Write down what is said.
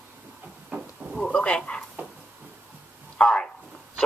Ooh, okay. Alright. So